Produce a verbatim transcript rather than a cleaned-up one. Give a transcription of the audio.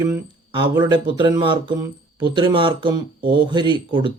അവളുടെ പുത്രന്മാർക്കും പുത്രിമാർക്കും ഓഹരി കൊടുത്തു.